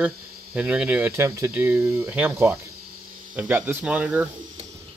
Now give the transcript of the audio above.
And we're going to attempt to do HamClock. I've got this monitor.